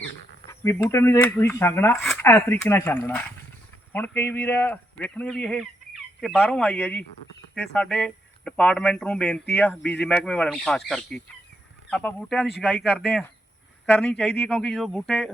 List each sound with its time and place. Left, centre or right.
0.6 s speech: centre